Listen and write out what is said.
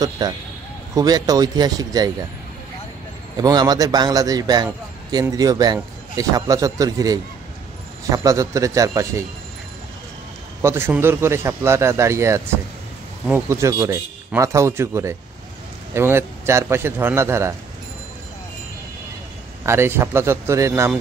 চত্বরটা খুবই একটা ঐতিহাসিক জায়গা এবং আমাদের বাংলাদেশ ব্যাংক, কেন্দ্রীয় ব্যাংক এই শাপলা চত্বর ঘিরেই, শাপলা চত্বরের চারপাশেই কত সুন্দর করে শাপলাটা দাঁড়িয়ে আছে, মুখ উঁচু করে, মাথা উঁচু করে, এবং এর চারপাশে ঝর্ণাধারা। আর এই শাপলা চত্বরের নাম।